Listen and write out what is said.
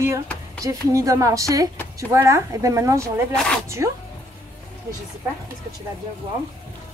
J'ai fini de marcher, tu vois là, et bien maintenant j'enlève la ceinture. Mais je sais pas, est-ce que tu vas bien voir.